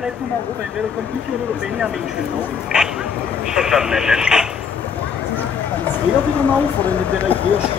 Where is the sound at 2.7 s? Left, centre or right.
Right.